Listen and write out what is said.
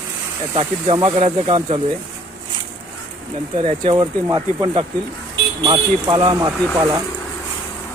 या टाकीत जमा करायचं काम चालू आहे. नंतर याच्यावरती माती पण टाकतील. माती पाला, माती पाला.